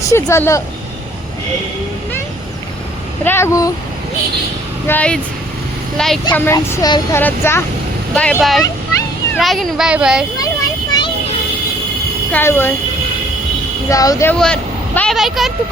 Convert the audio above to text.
झालं राघू. Guys, like, comment, share करत जा. Bye bye Ragini, bye bye. काय वर जाऊ दे वर. बाय बाय कर तू.